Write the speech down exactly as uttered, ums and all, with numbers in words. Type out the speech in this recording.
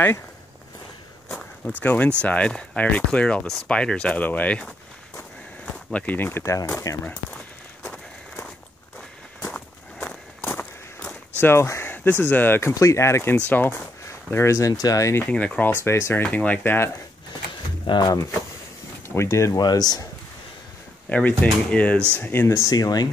Let's go inside. I already cleared all the spiders out of the way. Lucky you didn't get that on camera. So this is a complete attic install. There isn't uh, anything in the crawl space or anything like that. Um, what we did was everything is in the ceiling.